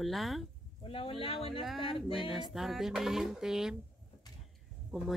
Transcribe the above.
Hola. Hola, hola, buenas tardes. Buenas tardes, mi gente. ¿Cómo